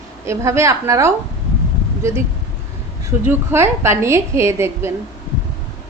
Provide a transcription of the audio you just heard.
এভাবে আপনারাও যদি সুযোগ হয় বানিয়ে খেয়ে দেখবেন।